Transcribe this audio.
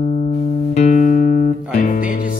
Aí não tem edição.